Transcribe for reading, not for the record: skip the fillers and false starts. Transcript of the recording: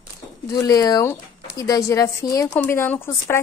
Do leão e da girafinha, combinando com os pratinhos.